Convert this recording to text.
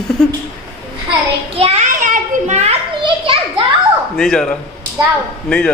अरे क्या यार, दिमाग नहीं है क्या? जाओ। नहीं जा रहा। जाओ। नहीं जा।